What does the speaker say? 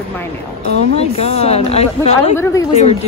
My nail. Oh my god. So I literally was in